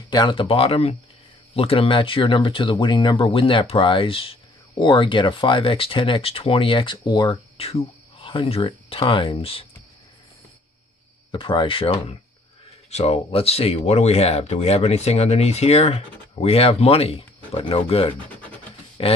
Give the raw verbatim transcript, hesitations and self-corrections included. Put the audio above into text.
Down at the bottom, looking to match your number to the winning number, win that prize, or get a five X, ten X, twenty X, or two hundred times the prize shown. So let's see, what do we have? Do we have anything underneath here? We have money, but no good.